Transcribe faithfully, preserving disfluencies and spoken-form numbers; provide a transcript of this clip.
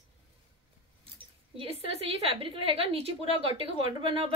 ये इस तरह से ये फैब्रिक रहेगा, नीचे पूरा गोटे का बॉर्डर बना हुआ।